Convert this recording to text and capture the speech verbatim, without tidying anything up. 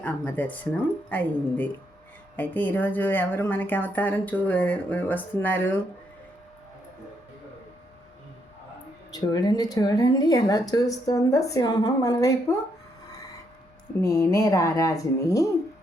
అమ్మ దర్శనం అయ్యింది. అయితే ఈరోజు ఎవరు మనకి అవతారం చూ వస్తున్నారు? చూడండి చూడండి ఎలా చూస్తుందో సింహం మన వైపు. నేనే రారాజుని.